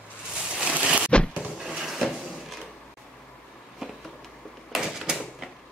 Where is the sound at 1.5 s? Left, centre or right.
Centre.